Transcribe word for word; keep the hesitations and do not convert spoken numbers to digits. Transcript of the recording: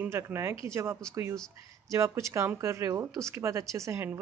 रखना है कि जब आप उसको यूज़ जब आप कुछ काम कर रहे हो तो उसके बाद अच्छे से हैंड।